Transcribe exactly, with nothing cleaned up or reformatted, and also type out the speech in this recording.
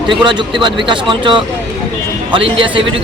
Tripura যুক্তিবাদ বিকাশ মঞ্চ, all India save.